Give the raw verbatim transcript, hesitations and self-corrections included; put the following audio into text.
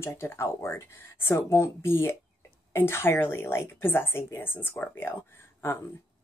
Projected outward. So it won't be entirely like possessing Venus in Scorpio. Um,